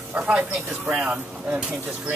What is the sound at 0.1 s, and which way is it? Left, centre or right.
Speech, centre.